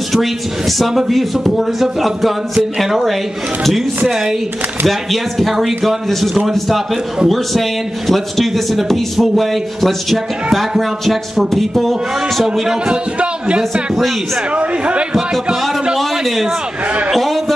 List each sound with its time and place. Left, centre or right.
0.1 s a man's voice: centre
4.8 s a man's voice: centre
8.1 s a man's voice: centre
12.8 s a man's voice: right
16.0 s a sound: centre